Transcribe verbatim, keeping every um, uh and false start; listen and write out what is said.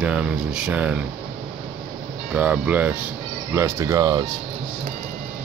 Diamonds and shining. God bless. Bless the gods.